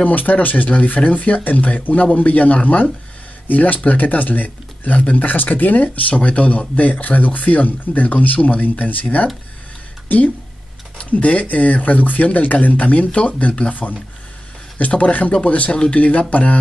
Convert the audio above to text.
Mostraros es la diferencia entre una bombilla normal y las plaquetas LED. Las ventajas que tiene, sobre todo de reducción del consumo de intensidad y de reducción del calentamiento del plafón. Esto, por ejemplo, puede ser de utilidad para